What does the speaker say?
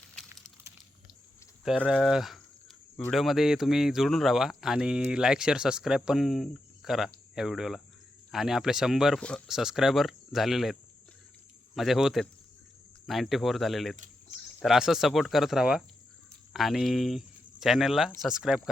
तर व्हिडिओमध्ये तुम्ही जोडून राहा आणि like, share, subscribe पण करा या व्हिडिओला. आणि आपले 100 सबस्क्रायबर झालेले आहेत, म्हणजे होत आहेत, 94 झालेले आहेत. तर असंच सपोर्ट करत राहा आणि चॅनलला सबस्क्राईब करा.